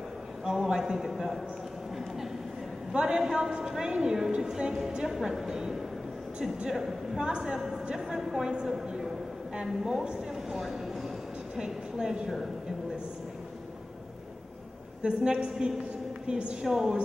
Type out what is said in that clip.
Although I think it does. But it helps train you to think differently, to process different points of view, and most important, to take pleasure in listening. This next piece shows